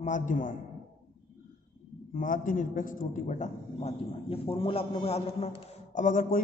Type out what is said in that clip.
माध्यमान, माध्य निरपेक्ष त्रुटि बटा माध्यमान। ये फॉर्मूला अपने को याद रखना। अब अगर कोई